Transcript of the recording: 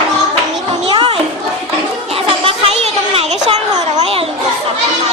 ตรงนี้ตรงนี้โอ้ย เนี่ย subscribe อยู่ตรงไหนก็ช่างเถอะแต่ว่าอย่าลืมกด subscribe.